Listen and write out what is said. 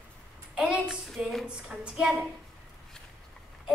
and its students come together.